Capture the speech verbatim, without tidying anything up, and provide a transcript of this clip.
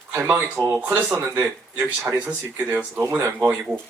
갈망이 더 커졌었는데 이렇게 자리에 설 수 있게 되어서 너무나 영광이고.